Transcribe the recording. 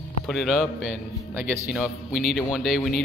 Put it up, and I guess, you know, if we need it one day, we need